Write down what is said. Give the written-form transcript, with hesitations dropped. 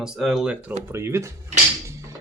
У нас електропривід.